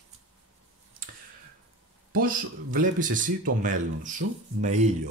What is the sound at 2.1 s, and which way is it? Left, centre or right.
Speech, right.